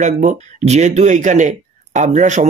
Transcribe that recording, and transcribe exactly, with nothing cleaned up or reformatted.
রাখবো, যেহেতু এইখানে আপনারা।